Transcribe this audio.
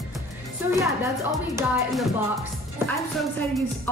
So yeah, that's all we got in the box. I'm so excited to use